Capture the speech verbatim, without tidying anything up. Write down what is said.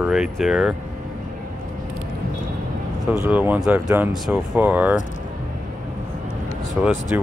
Right there. Those are the ones I've done so far. So let's do